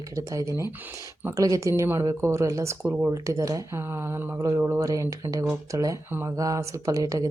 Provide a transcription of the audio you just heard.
ಇಡ್ತಾಯಿದ್ದೀನಿ. ಮಕ್ಕಳಿಗೆ ತಿಂಡಿ ಮಾಡಬೇಕು, ಅವರೆಲ್ಲ ಸ್ಕೂಲ್ಗೆ ಹೊರಟಿದ್ದಾರೆ. ನನ್ನ ಮಗಳು 7:30 8 ಗಂಟೆಗೆ ಹೋಗ್ತಾಳೆ. ಮಗ ಸ್ವಲ್ಪ ಲೇಟಾಗಿ.